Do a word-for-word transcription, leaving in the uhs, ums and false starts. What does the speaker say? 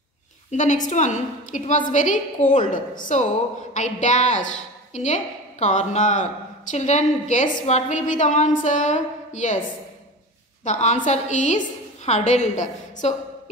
The next one, it was very cold, so I dash in a corner. Children, guess what will be the answer? Yes, the answer is huddled. So